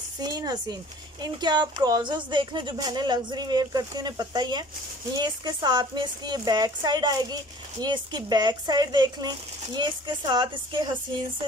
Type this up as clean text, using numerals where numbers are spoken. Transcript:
हसीन हसीन। इनके आप ट्राउजर्स देख लें, जो बहनें लग्जरी वेयर करती हैं उन्हें पता ही है। ये इसके साथ में इसकी ये बैक साइड आएगी, ये इसकी बैक साइड देख लें। ये इसके साथ इसके हसीन से।